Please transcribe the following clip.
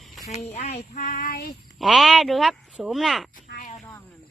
ให้อ้ายทาย ดูครับสูมน่ะ ทายเอาน้องนั่น